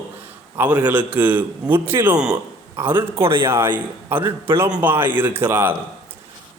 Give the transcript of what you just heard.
அவர்களுக்கு முற்றிலும் அருட்கொடையாய் அருட்பிளம்பாய் இருக்கிறார்.